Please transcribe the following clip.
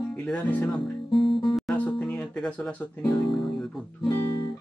Y le dan ese nombre. La sostenido, en este caso la sostenido disminuido y punto.